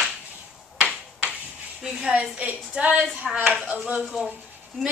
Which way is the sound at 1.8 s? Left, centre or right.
Centre.